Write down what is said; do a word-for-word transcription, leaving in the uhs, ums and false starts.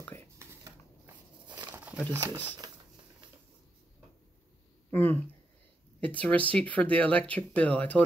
Okay. What is this? Mm. It's a receipt for the electric bill. I told